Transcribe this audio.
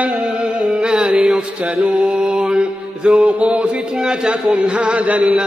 النار يفتنون. ذوقوا فتنتكم هذا.